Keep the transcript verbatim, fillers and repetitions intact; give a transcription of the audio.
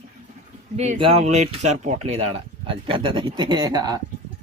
గాబులెట్ సరిపోవట్లేదు ఆడ, అది పెద్దదైతే.